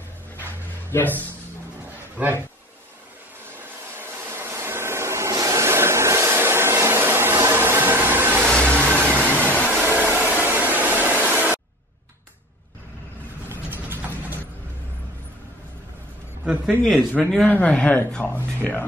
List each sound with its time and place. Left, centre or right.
0.8 s speech: left
3.5 s vehicle: right
8.5 s vehicle: centre
8.7 s vehicle: right
9.3 s a sound: left
9.7 s hair dryer: right
13.5 s a sound: right
17.1 s speech: centre
17.5 s speech: centre